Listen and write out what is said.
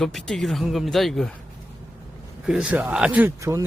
높이뛰기를 한 겁니다, 이거. 그래서 아주 좋네.